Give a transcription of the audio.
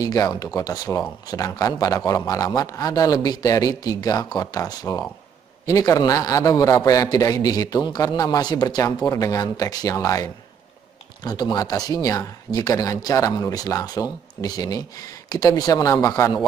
3 untuk kota Selong. Sedangkan pada kolom alamat ada lebih dari 3 kota Selong. Ini karena ada beberapa yang tidak dihitung karena masih bercampur dengan teks yang lain. Untuk mengatasinya, jika dengan cara menulis langsung di sini, kita bisa menambahkan.